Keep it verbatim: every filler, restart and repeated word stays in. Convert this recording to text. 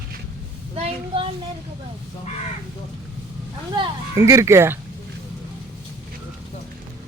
இங்க ஒண்ணு இருக்கு பாரு. அங்க. எங்க இருக்கு?